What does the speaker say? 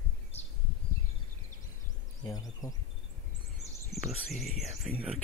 यहाँ रखो। बस यही है फिंगर।